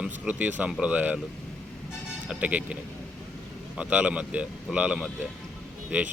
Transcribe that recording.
సంస్కృతి సంప్రదాయాలు అట్టకెక్కినాయి. మతాల మధ్య, కులాల మధ్య ద్వేష.